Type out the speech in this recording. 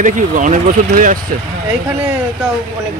এটা কি অনেক বছর ধরে আসছে? এইখানে তাও অনেক।